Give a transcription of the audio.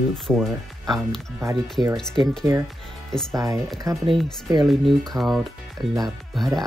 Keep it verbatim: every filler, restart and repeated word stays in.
For um, body care or skin care. It's by a company, it's fairly new, called Labuta.